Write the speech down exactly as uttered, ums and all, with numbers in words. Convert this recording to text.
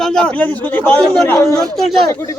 పిల్లలు తీసుకొచ్చి బాధ.